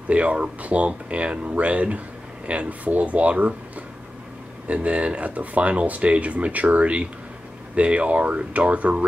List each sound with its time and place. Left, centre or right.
0.1 s speech: right
4.6 s speech: right